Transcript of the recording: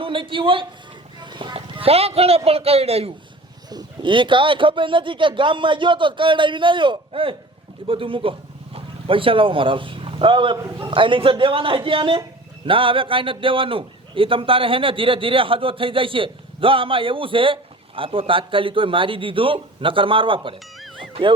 નક્કી હોય. શા કણે પણ કઈડાયું? એ કાંઈ ખબર નથી કે ગામમાં ગયો તો કરડાવી આવ્યો. એ બધું મૂકો, પૈસા લાવો મારા. હવે એની સર દેવાના છે આને? ના, હવે કાંઈ નથી દેવાનું. એ તમ તારે હે ને ધીરે ધીરે હાજો થઈ જાય છે. જો આમાં એવું છે, આ તો તાત્કાલિક તોય મારી દીધું, નકર મારવા પડે. એવું.